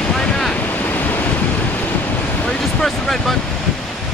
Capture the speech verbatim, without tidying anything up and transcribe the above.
Why not? Well, you just press the red button.